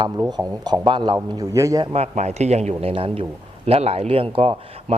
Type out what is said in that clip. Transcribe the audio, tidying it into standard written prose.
ความรู้ของบ้านเรามีอยู่เยอะแยะมากมายที่ยังอยู่ในนั้นอยู่ และหลายเรื่องก็มา